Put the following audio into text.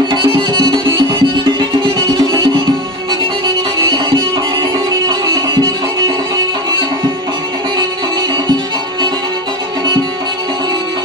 (no speech)